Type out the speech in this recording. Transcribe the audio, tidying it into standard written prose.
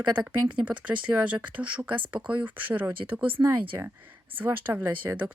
Tak pięknie podkreśliła, że kto szuka spokoju w przyrodzie, to go znajdzie, zwłaszcza w lesie, do